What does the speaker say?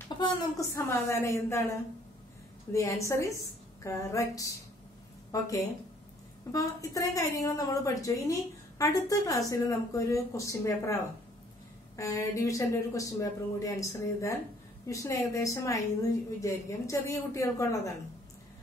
അപ്പോൾ നമുക്ക് സമാധാനം. എന്താണ്? The answer is correct. Okay, അപ്പോൾ ഇത്രയും കാര്യങ്ങൾ നമ്മൾ പഠിച്ചു. ഇനി അടുത്ത ക്ലാസ്സിൽ നമുക്കൊരു ക്വസ്റ്റ്യൻ പേപ്പർ ആവാം. ഡിവിഷന്റെ ഒരു ക്വസ്റ്റ്യൻ പേപ്പറും കൂടി ആൻസർ ചെയ്താൽ ഡിവിഷൻ ഏകദേശമായി എന്ന് വിചാരിക്കാം. ചെറിയ കുട്ടികൾക്കുള്ളതാണ്.